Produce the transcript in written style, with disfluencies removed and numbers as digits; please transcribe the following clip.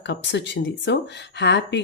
Cups వచ్చింది. So happy.